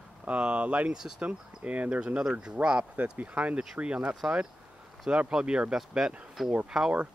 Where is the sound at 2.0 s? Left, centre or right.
Right.